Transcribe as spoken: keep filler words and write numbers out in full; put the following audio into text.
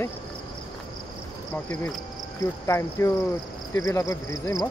म त्यो त्यो टाइम त्यो त्यो बेलाको भिडियो चाहिँ म।